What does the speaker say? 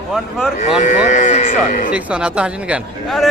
14 14 61। 61। এত হাসিন কেন? আরে।